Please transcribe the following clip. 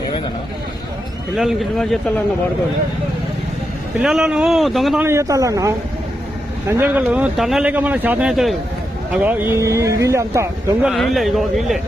పిల్లల్ని కిడ్నాప్ చేస్తారన్న వాడుకోవాలి. పిల్లలను దొంగతనం చేస్తారన్న నంజడుగలు తన్నలేక మన శాతం అయితే లేదు. అగో ఈ వీళ్ళే అంతా దొంగలు, వీళ్ళే, ఇగో వీళ్ళే.